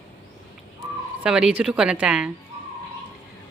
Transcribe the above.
สวัสดีทุกๆคนนะจ๊ะ